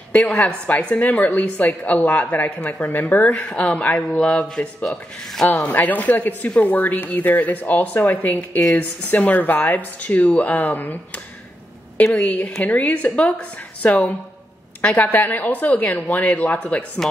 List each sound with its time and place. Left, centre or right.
0.1 s a woman's voice: centre
5.5 s speech: left
8.4 s a woman's voice: centre
9.0 s speech: left
12.0 s a woman's voice: centre